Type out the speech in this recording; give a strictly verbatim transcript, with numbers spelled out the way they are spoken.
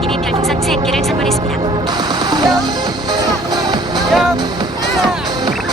님이 별풍선 세 개를 선물했습니다.